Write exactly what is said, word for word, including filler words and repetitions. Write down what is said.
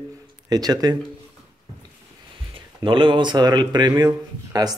Échate. No le vamos a dar el premio hasta